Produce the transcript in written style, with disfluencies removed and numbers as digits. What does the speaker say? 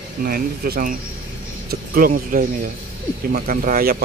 Nah, ini sudah sang jeglong sudah ini ya, dimakan rayap.